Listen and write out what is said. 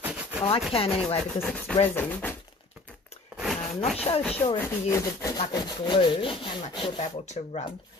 Well, I can anyway because it's resin. I'm not so sure if you use it like a glue, how much you'll be able to rub.